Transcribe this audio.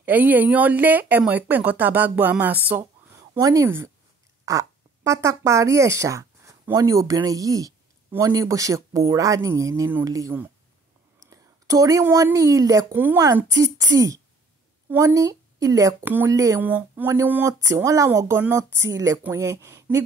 Ẹ̀yin èèyàn lé, ẹ mọ̀ pé nǹkan tá a bá gbọ́ a máa sọ. Wọ́n ní pátáparí ẹ̀ṣà, wọ́n ní obìnrin yìí, wọ́n ní bó ṣe pòórá nìyẹn nínú ilé wọn. Torí wọ́n ní ilẹ̀kùn wà ń títì, wọ́n ní ilẹ̀kùn ilé wọn, wọ́n ní wọ́n tì wọ́n láwọn ganan ti ilẹ̀kùn yẹn.